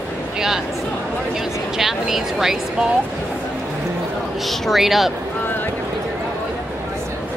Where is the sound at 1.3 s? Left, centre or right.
Centre.